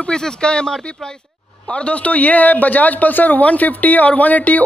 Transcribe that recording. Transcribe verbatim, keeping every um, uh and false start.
Rupees इसका M R P price है। और दोस्तों ये है बजाज पल्सर एक सौ पचास और एक सौ अस्सी।